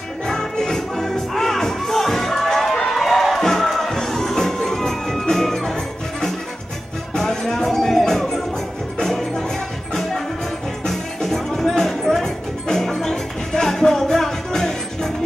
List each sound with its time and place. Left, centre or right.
0.3 s music: centre
7.2 s music: centre
10.9 s music: centre